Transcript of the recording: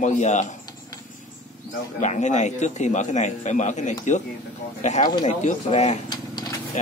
Bao giờ vặn cái này trước khi mở cái này, phải mở cái này trước, phải tháo cái này trước ra.